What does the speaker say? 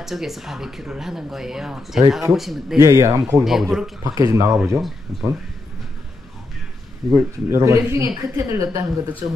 쪽에서 바베큐를 하는 거예요. 이제 바베큐? 나가보시면 네. 예, 한번 거기 가보죠. 네, 그렇게. 밖에 좀 나가보죠. 한번. 이걸 좀 열어봐 주시죠. 글램핑에 커튼을 넣었다는 것도 좀.